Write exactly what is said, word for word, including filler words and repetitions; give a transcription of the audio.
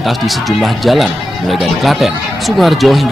Di sejumlah jalan, mulai dari Klaten, Sukoharjo hingga